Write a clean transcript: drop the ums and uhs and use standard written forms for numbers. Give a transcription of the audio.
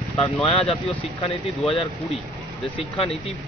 তার নয়া জাতীয় শিক্ষানীতি 2020, যে শিক্ষানীতি।